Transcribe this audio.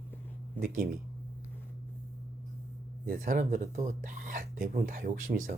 느낌이. 이제 사람들은 또 다 대부분 다 욕심이 있어.